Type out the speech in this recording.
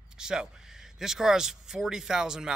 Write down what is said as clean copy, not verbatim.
So this car has 40,000 miles.